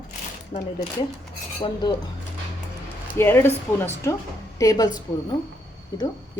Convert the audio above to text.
ನಾನು ಇದಕ್ಕೆ ಒಂದು 2 ಸ್ಪೂನಷ್ಟು, ಟೇಬಲ್ ಸ್ಪೂನು ಇದು.